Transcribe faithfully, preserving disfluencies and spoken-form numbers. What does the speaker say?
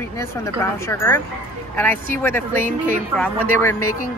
Sweetness from the brown sugar, and I see where the flame came from when they were making.